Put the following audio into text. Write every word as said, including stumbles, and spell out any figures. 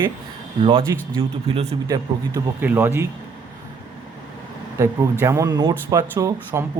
Logic, যেহেতু ফিলোসফিটা প্রকৃতপক্ষে logic, তাই যেমন নোটস পাচ্ছ সম্পূর্ণ।